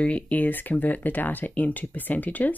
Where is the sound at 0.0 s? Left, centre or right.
Left.